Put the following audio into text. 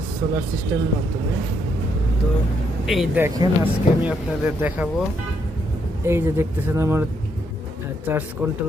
Solar সিস্টেমের মাধ্যমে। তো এই দেখেন, আজকে আমি আপনাদের দেখাবো। এই যে দেখতেছেন আমার চার্জ কন্ট্রোল।